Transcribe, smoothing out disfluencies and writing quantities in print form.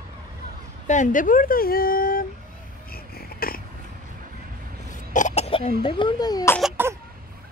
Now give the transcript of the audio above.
Ben de buradayım. Ben de buradayım.